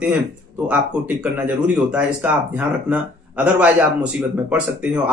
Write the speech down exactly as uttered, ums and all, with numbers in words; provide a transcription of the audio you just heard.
हैं तो आपको टिक करना जरूरी होता है, इसका आप ध्यान रखना, अदरवाइज आप मुसीबत में पड़ सकते हो।